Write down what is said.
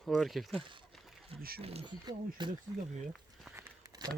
O erkek de. Dişi erkek de o şerefsiz yapıyor ya.